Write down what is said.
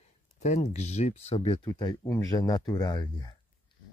Ten grzyb sobie tutaj umrze naturalnie.